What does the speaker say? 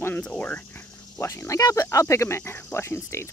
Ones or blushing. Like I'll pick them at blushing stage.